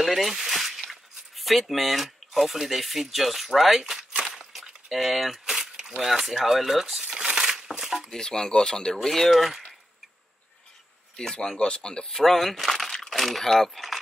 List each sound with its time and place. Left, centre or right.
0.0 s speech: centre
4.2 s a sound: centre
4.9 s speech: centre
5.9 s crumpling: centre
8.1 s speech: centre
11.5 s speech: left
12.2 s speech: centre